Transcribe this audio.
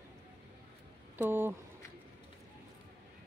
तो।